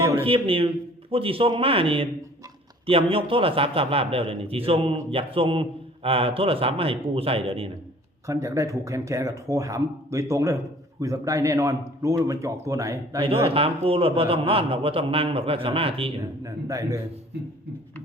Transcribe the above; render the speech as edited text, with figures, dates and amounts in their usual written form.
คลิปนี่ผู้ที่ส่งมานี่ เตรียมยกโทรศัพท์สับลาบแล้วเดี๋ยวนี้ที่ส่งอยากส่งโทรศัพท์มาให้ปู่ใส่เดี๋ยวนี้นะ คันอยากได้ถูกแคนๆก็โทรหามโดยตรงเลยคุยกับได้แน่นอน รู้ว่ามันจะออกตัวไหนได้ ไปโทร เลย ถามปู่รถบ่ต้องนอนดอกบ่ต้องนั่งดอกก็สมาธิ นั่นได้เลย